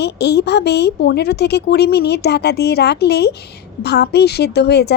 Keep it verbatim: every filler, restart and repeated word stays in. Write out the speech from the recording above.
এইভাবেই পনেরো থেকে কুড়ি মিনিট ঢাকা দিয়ে রাখলেই ভাপেই সেদ্ধ হয়ে যাবে।